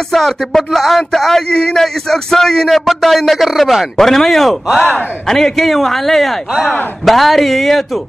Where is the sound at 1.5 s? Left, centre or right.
Left.